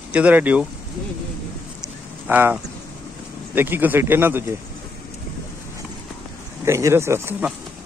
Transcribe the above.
किधर है ड्यूक? हाँ देखी घसीटे ना तुझे, डेंजरस रास्ता ना।